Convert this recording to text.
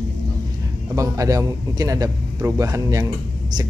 Abang ada mungkin ada perubahan yang.